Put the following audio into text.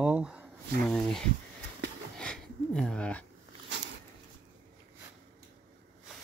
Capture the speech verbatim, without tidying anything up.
All my uh,